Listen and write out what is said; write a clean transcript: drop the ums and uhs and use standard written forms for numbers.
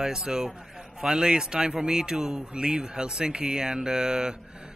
So finally it's time for me to leave Helsinki and